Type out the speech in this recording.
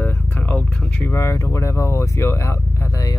Kind of old country road or whatever, or if you're out at a